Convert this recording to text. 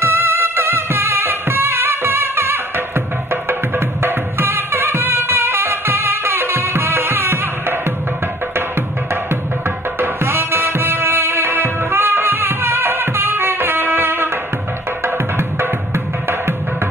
(no speech)